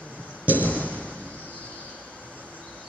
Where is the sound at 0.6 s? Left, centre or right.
Left.